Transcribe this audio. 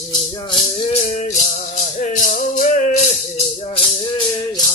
Hey ya, hey ya, hey ya, hey ya, hey ya.